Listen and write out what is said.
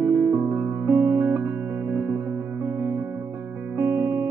(no speech)